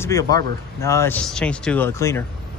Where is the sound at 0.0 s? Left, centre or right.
Centre.